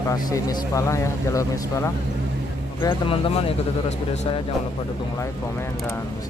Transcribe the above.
Lokasi Mispalah ya, jalur Mispalah. Oke teman-teman, ikuti terus video saya, jangan lupa dukung like, komen, dan